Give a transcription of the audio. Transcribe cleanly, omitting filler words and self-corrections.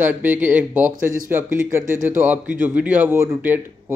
Side पे एक box है जिस पे आप क्लिक करते थे तो आपकी जो वीडियो है वो रोटेट।